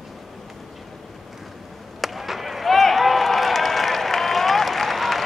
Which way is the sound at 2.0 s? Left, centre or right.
Centre.